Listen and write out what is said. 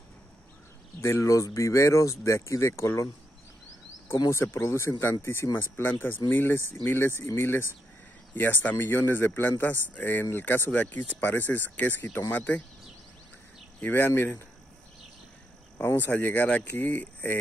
De los viveros de aquí de Colón, cómo se producen tantísimas plantas, miles y miles y miles y hasta millones de plantas. En el caso de aquí parece que es jitomate. Y vean, miren, vamos a llegar aquí.